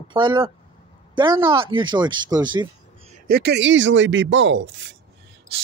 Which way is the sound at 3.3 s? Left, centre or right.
Right.